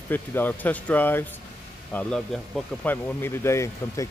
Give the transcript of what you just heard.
$50 test drives. I'd love to book an appointment with me today and come take